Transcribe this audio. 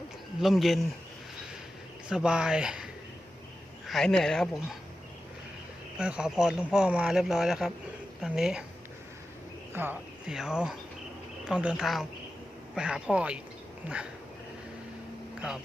ร่มเย็น สบาย หายเหนื่อยแล้วครับผม ไปขอพรหลวงพ่อมาเรียบร้อยแล้วครับ ตอนนี้ ก็เดี๋ยว ต้องเดินทาง ไปหาพ่ออีกนะ ก็